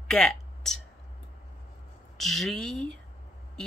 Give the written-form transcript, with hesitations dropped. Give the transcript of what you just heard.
Get. G.